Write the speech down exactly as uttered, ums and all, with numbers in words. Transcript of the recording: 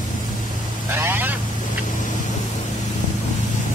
Hello?